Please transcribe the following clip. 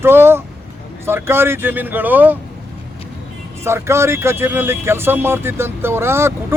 ಎಷ್ಟೋ ಸರ್ಕಾರಿ ಜಮೀನುಗಳು ಸರ್ಕಾರಿ ಕಚೇರಿನಲ್ಲಿ ಕೆಲಸ ಮಾಡ್ತಿದ್ದಂಥವರ.